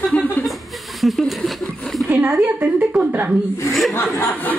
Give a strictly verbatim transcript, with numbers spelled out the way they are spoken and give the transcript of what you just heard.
Que nadie atente contra mí.